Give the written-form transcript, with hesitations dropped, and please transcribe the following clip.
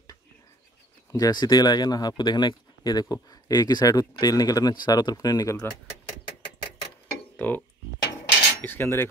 जैसे तेल आएगा ना आपको देखना है, ये देखो एक ही साइड को तेल निकल रहा है, चारों तरफ नहीं निकल रहा। तो इसके अंदर एक।